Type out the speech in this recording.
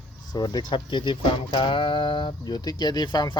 สวัสดีครับ JT Farm ครับ อยู่ที่ JT Farm.